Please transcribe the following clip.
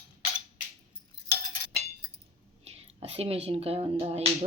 ಹಸಿಮೆಣ್ಸಿನ್ಕಾಯಿ ಒಂದು 5.